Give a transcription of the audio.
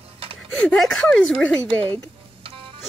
That car is really big.